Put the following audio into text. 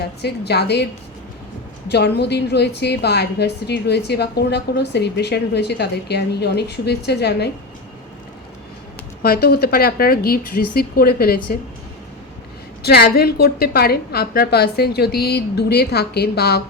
যাচ্ছে। যাদের জন্মদিন রয়েছে বা অ্যানিভার্সারি রয়েছে বা কোনো না কোনো সেলিব্রেশন রয়েছে, তাদেরকে আমি অনেক শুভেচ্ছা জানাই। হয়তো হতে পারে আপনারা গিফট রিসিভ করে ফেলেছেন। ট্র্যাভেল করতে পারেন, আপনার পার্সন যদি দূরে থাকেন বা।